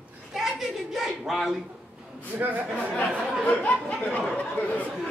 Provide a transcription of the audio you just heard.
That nigga gay, Riley.